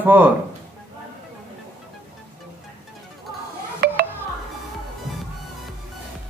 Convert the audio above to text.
4.